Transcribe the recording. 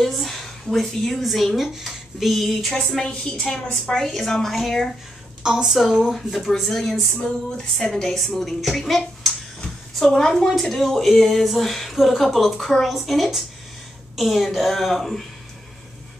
With using the Tresemme Heat Tamer Spray is on my hair. Also, the Brazilian Smooth 7-Day Smoothing Treatment. So what I'm going to do is put a couple of curls in it and